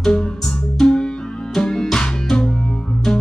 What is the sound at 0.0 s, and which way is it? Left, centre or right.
Music, centre.